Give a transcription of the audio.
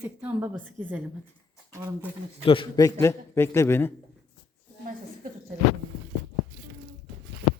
Tamam babası gezelim hadi. Oğlum gezmek istiyor. Dur bekle. Bekle beni. Tutmaysa sıkı tut telefonu.